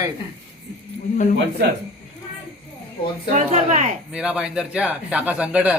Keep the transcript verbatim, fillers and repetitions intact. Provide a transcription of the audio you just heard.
मीरा भाईंदरच्या शाखा संघटक.